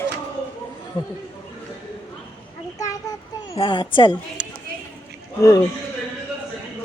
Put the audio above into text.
आणि काय करते? हा, चल.